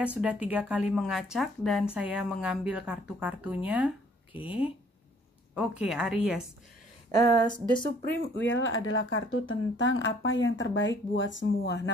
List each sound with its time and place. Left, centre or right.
0.0 s speech: centre
7.1 s speech: centre
8.4 s speech: left